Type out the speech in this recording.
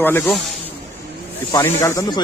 वाले को कि पानी निकालता ना।